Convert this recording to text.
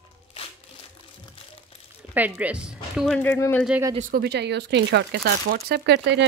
पेट dress 200 में मिल जाएगा, जिसको भी चाहिए हो स्क्रीनशॉट के साथ व्हाट्सएप करते जाएं।